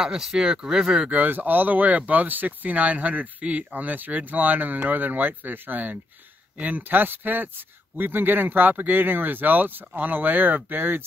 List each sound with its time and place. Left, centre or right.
0.0 s speech: centre
1.1 s speech: right